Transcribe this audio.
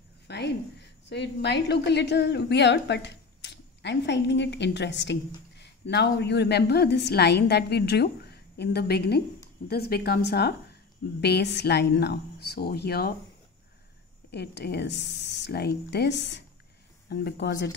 Fine. So it might look a little weird, but I'm finding it interesting. Now you remember this line that we drew in the beginning? This becomes our baseline now. So here it is like this, and because it